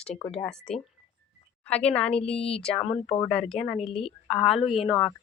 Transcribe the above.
ಜಾಸ್ತಿ. ಹಾಗೆ ನಾನಿಲ್ಲಿ ಈ ಜಾಮೂನ್ ಪೌಡರ್ಗೆ ನಾನಿಲ್ಲಿ ಹಾಲು ಏನೂ.